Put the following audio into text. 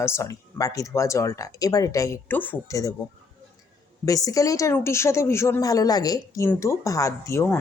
Sorry, বাটি ধোয়া জলটা। এবার এটাকে একটু ফুটতে দেবো। বেসিক্যালি এটা রুটির সাথে ভীষণ ভালো লাগে, কিন্তু ভাত দিয়েও।